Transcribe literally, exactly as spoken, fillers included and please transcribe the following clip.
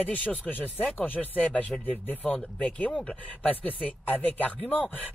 Des choses que je sais, quand je sais, bah, je vais le défendre bec et ongle, parce que c'est avec argument.